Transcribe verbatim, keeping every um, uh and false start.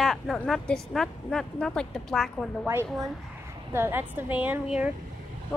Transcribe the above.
No, not this, not not not like the black one, the white one. The that's the van we are.